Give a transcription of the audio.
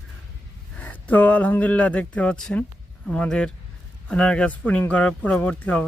তো আলহামদুলিল্লাহ দেখতে পাচ্ছেন আমাদের আনার গাছ প্রুনিং করার পরবর্তী।